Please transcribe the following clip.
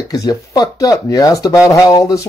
Because you fucked up and you asked about how all this